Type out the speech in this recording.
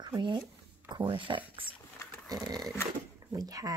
Create, Cool Effects, and we have.